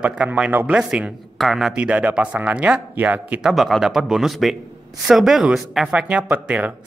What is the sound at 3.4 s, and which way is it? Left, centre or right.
Speech, centre.